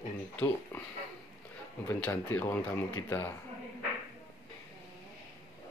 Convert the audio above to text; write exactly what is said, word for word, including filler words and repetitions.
Untuk mempercantik ruang tamu kita.